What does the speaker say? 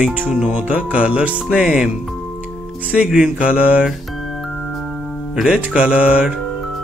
To know the color's name. Sea green color, red color,